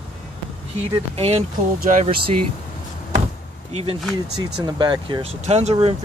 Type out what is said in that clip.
Heated and cooled driver's seat. Even heated seats in the back here. So tons of room for